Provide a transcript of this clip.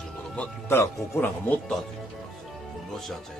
だからここなんかもっと暑いと思いますよ。ロシアン。